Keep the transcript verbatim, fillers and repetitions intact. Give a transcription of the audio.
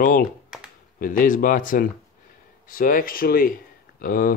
With this button. So actually uh,